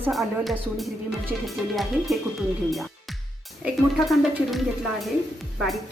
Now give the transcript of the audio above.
आलं, लसूण, हिरवी मिरची घेतलेली आहे, हे कुटून घेऊया. एक मोठा कांदा चिरून घेतला आहे बारीक.